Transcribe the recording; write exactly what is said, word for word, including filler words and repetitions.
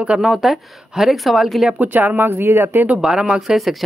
करना होता है। हर एक सवाल के लिए आपको चार मार्क्स दिए जाते हैं, तो बारह मार्क्स का सेक्शन।